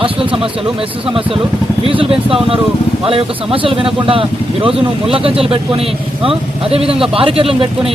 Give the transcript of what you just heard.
Hostel సమస్యలు, mess సమస్యలు, ఫీజులు పెంచుతా ఉన్నారు. వాళ్ళ యొక్క సమస్యలు వినకుండా ఈరోజు నువ్వు ముళ్ళ కంచెలు పెట్టుకొని, అదేవిధంగా బారికేడ్లను పెట్టుకొని.